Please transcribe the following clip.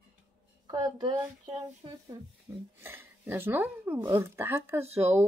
Kada čia? Nežinau, bardakas.